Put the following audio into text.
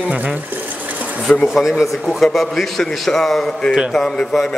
ומוכנים לזיקוק הבא בלי שנשאר טעם לוואי.